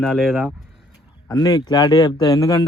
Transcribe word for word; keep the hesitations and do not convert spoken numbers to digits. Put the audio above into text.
లేదా అన్నీ క్లారిటీ చెప్తా. ఎందుకంటే.